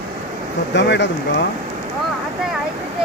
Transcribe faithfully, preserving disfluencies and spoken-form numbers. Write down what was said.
सद्दां मेळटा तुमकां? हय, आतां आयज.